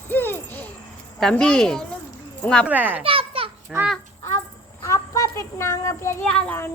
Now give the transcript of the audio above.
தம்பி, உங்கள் அப்பா. அப்பா திட்டினாங்க பெரிய ஆளான.